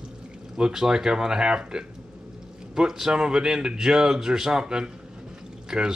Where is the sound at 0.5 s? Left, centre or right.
Centre.